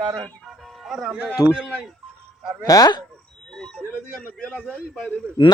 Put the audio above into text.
তুই হ্যাঁ।